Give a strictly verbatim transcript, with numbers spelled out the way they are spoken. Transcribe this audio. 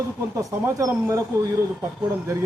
కొంత సమాచారం మేరకు ఈరోజు పట్టుకోవడం జరిగింది.